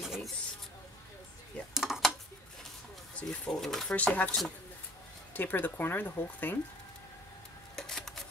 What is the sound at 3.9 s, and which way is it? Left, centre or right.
Speech, left.